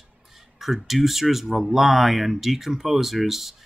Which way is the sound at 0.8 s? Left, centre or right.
Centre.